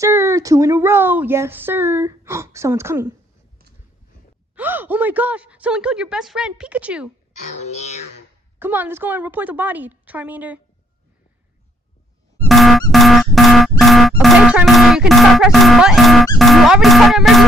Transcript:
Sir, 2 in a row. Yes, sir. Someone's coming. Oh my gosh, someone killed your best friend, Pikachu. Oh no. Come on, let's go and report the body, Charmander. Okay, Charmander, you can stop pressing the button. You already called an emergency.